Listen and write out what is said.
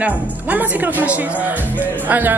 No. Why am I taking off my shoes? I know.